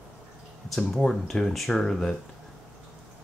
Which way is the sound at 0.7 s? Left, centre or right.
Centre.